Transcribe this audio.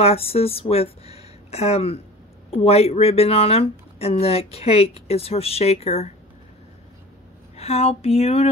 Glasses with white ribbon on them, and the cake is her shaker. How beautiful.